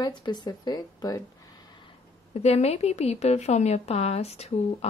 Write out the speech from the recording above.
Quite specific, but there may be people from your past who